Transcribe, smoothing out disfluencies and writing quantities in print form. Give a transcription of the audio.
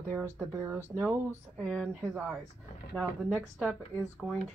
There's the bear's nose and his eyes. Now the next step is going